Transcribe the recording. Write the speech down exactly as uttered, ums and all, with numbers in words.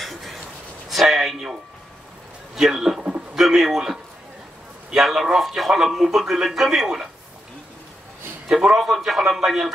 Sa yaay ñëw jël la, gëmeewu la. Yàlla roof ci xolam mu bëgg la, gëmeewu la. Te bu roofoon ci xolam mbañeel.